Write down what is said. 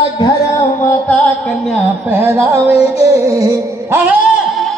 घर माता कन्या पैदा वेगे।